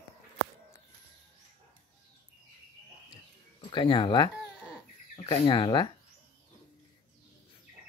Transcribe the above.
Kok gak nyala? Kok gak nyala?